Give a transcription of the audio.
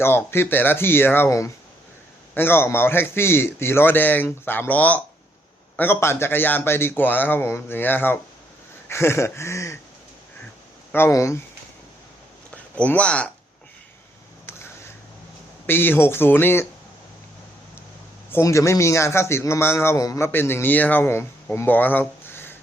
ออกทริปแต่ละที่นะครับผม นั่นก็เหมาแท็กซี่สี่ล้อแดงสามล้อ นั่นก็ปั่นจักรยานไปดีกว่านะครับผม อย่างเงี้ยครับ ครับผม ผมว่า ปี60นี่ คงจะไม่มีงานคลาสสิกมั้งครับผม แล้วเป็นอย่างนี้นะครับผม ผมบอกนะครับ